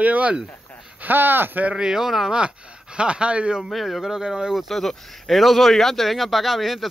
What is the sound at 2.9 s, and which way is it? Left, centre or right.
Speech, right.